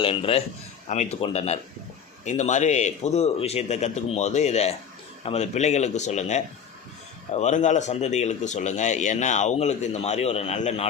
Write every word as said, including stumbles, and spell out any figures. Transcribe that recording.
என்று அமைத்து கொண்டனர். இந்த மாதிரி புது விஷயத்தை கற்றுக்கும் போது இதை நமது பிள்ளைகளுக்கு சொல்லுங்கள், வருங்கால சந்ததிகளுக்கு சொல்லுங்கள். ஏன்னா அவங்களுக்கு இந்த மாதிரி ஒரு நல்ல.